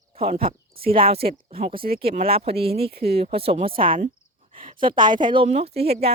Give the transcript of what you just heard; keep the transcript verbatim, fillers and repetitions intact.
ถอนผักซีลาวเสร็จเราก็สิได้เก็บมะระพอดีนี่คือผสมผสาน สไตล์ไทยลมเนาะสิเฮ็ดอย่าง